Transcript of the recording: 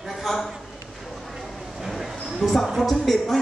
นะครับ หนูสามคนช่างเด็ดไหม